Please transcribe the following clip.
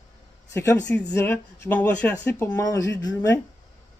C'est comme s'il dirait, je m'en vais chasser pour manger de l'humain.